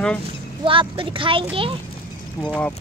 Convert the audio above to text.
हम वो आपको दिखाएंगे। वो आप।